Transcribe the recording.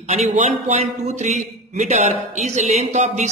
आणि 1.23 meter is length of this.